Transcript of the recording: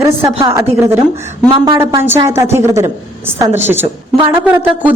നഗരസഭാ അധികൃതരും മമ്പാട് പഞ്ചായത്ത് അധികൃതരും സന്ദർശിച്ചു. വടപുറത്ത്.